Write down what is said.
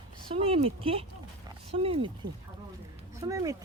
수미미티? 수미미티.